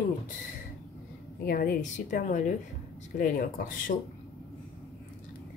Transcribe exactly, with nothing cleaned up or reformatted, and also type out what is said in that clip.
Minutes. Regardez, il est super moelleux parce que là, il est encore chaud.